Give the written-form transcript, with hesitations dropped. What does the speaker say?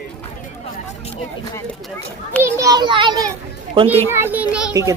कोणती? ठीक आहे.